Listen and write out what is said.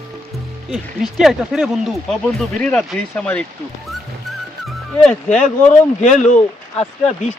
এ বৃষ্টি আইতাছে রে বন্ধু। ও বন্ধু, বিড়িটা দিস আমার একটু। এ যে গরম গেল, আজকে।